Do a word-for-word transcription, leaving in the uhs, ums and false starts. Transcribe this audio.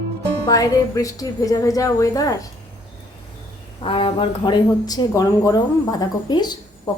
বাইরে বৃষ্টির ভেজা ভেজা ওয়েদার, আর আবার ঘরে হচ্ছে গরম গরম বাঁধাকপির।